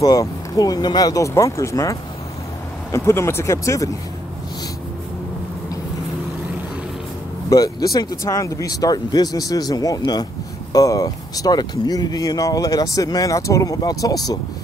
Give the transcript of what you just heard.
Pulling them out of those bunkers, man, and putting them into captivity. But this ain't the time to be starting businesses and wanting to start a community and all that. I said, man, I told them about Tulsa.